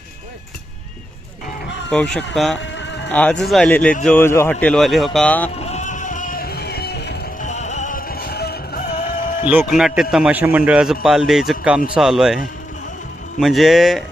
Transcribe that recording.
पाहू शकता, आजच आलेले आहेत जवळजवळ हॉटेलवाले. हो का, लोकनाट्य तमाशा मंडळाचं पाल द्यायचं काम चालू आहे. म्हणजे.